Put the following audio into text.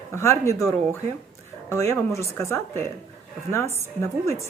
Гарні дороги. Але я вам можу сказати, в нас на вулиці.